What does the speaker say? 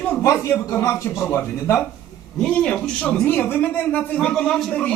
У вас є виконавче провадження, так? Ні, я хочу ще одне. Ні, ви мене на циганку не Виконавче.